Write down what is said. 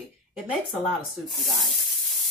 It makes a lot of soup, you guys.